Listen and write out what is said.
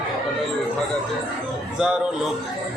पनवेल विभागातील हजारो लोक.